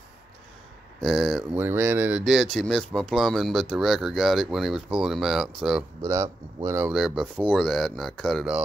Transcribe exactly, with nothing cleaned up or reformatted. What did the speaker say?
Uh, when he ran in a ditch, he missed my plumbing, but the wrecker got it when he was pulling him out. So, but I went over there before that and I cut it off.